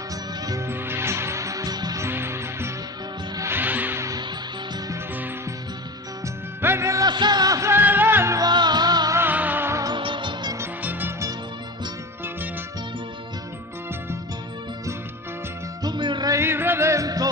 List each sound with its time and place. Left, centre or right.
0.7 s music: right
2.0 s music: right
3.5 s music: right
6.2 s music: right
7.1 s music: right
7.7 s music: right
8.5 s music: right
9.3 s music: right
9.9 s music: right
10.8 s music: right
15.8 s music: right
16.3 s music: right
17.0 s music: right